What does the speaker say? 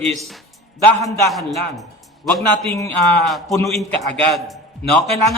Is dahan-dahan lang. Huwag nating punuin kaagad. No? Kailangan